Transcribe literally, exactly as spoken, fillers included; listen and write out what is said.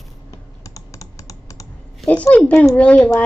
It's like been really laggy.